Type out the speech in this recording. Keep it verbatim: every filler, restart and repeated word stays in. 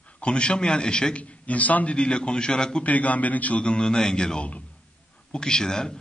Konuşamayan eşek insan diliyle konuşarak bu peygamberin çılgınlığına engel oldu. Bu kişiler.